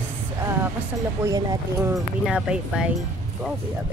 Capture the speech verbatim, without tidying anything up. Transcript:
Uh, kasalukuyan nating binabaybay. Oh, binabaybay.